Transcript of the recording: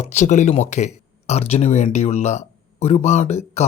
ചർച്ചുകളിലുമൊക്കെ അർജുന് വേണ്ടിയുള്ള ഒരുപാട്.